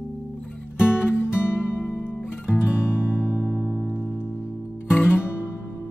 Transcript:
(no speech)